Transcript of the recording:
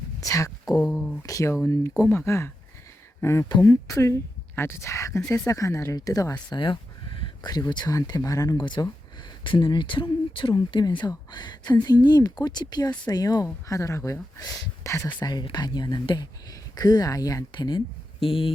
작고 귀여운 꼬마가 봄풀 아주 작은 새싹 하나를 뜯어왔어요. 그리고 저한테 말하는 거죠. 두 눈을 초롱초롱 뜨면서 선생님 꽃이 피었어요 하더라고요. 5살 반이었는데 그 아이한테는 이